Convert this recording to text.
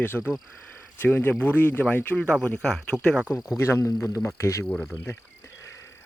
에서도 지금 이제 물이 이제 많이 줄다 보니까 족대 갖고 고기 잡는 분도 막 계시고 그러던데.